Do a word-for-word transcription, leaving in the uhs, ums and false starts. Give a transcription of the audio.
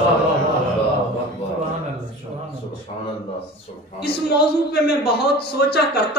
इस मौजू पे मैं बहुत सोचा करता।